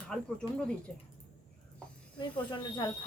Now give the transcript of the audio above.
ঝাল প্রচন্ড দিয়েছে। তুমি প্রচন্ড ঝাল।